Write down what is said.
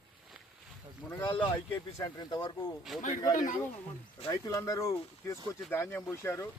మునగాల్లో IKP centre ఇంతవరకు open కాలేదు. రైతులందరూ తీసుకొచ్చి ధాన్యం పోశారు.